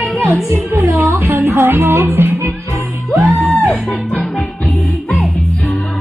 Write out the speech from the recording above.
有进步了哦，很红哦。